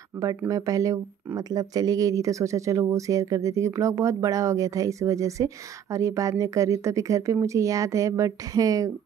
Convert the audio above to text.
But मैं पहले मतलब चली गई थी तो सोचा चलो वो शेयर कर देती थी। ब्लॉग बहुत बड़ा हो गया था इस वजह से, और ये बाद में कर रही तो अभी घर पे मुझे याद है, बट।